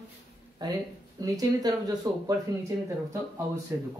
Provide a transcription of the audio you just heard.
અને નીચેની તરફ જશો, ઉપરથી નીચેની તરફ, તો આવું જ છે.